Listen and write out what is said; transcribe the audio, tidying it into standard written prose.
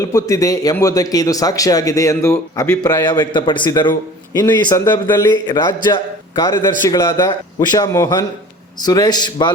ತಲುಪುತ್ತಿದೆ ಎಂಬುದಕ್ಕೆ ಇದು ಸಾಕ್ಷಿಯಾಗಿದೆ ಎಂದು ಅಭಿಪ್ರಾಯ ವ್ಯಕ್ತಪಡಿಸಿದರು. ಇನ್ನು ಈ ಸಂದರ್ಭದಲ್ಲಿ ರಾಜ್ಯ ಕಾರ್ಯದರ್ಶಿಗಳಾದ ಉಷಾ ಮೋಹನ್, ಸುರೇಶ್ ಬಾಲ್.